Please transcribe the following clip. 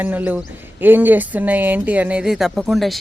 ఏం చేస్తున్నాయి ఏంటి అనేది తప్పకుండా.